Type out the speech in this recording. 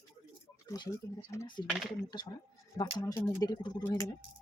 তুই সেই ক্যামেরার সামনে আসছিস, বলছে তোর মুখটা সরা, বাচ্চা মানুষের মুখ দেখলে কুটুর কুটুর হয়ে যাবে।